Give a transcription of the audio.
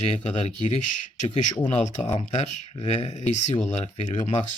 kadar giriş, çıkış 16 amper ve AC olarak veriyor. Max.